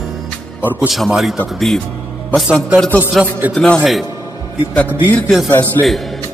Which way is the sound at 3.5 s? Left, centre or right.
Centre.